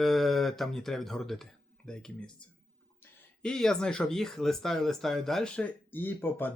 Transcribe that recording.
Там мені треба відгородити деяке місце. І я знайшов їх, листаю, листаю далі, і попадаю.